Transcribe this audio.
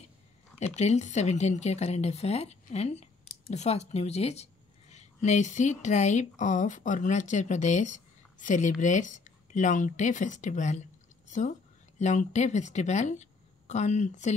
April 17 के current affair and the first news is Nyishi tribe of Arunachal Pradesh celebrates Longte festival. So Longte festival कौन?